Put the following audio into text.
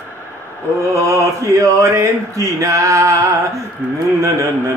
Oh Fiorentina, na na na.